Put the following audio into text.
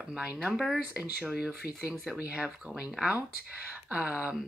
my numbers and show you a few things that we have going out.